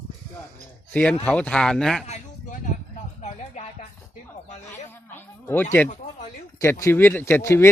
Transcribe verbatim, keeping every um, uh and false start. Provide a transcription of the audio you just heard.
เซียนเผาถ่านนะฮะ ถ่ายรูปด้วยหน่อยหน่อยแล้วยายจะทิ้งออกมาเลย โอ้เจ็ด เจ็ดชีวิตเจ็ดชีวิต